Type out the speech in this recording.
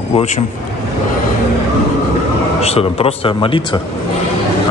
В общем, что там, просто молиться?